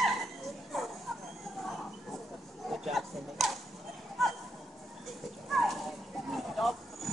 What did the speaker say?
Good job, Cindy. Good job.